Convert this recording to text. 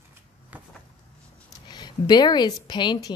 Bear is painting.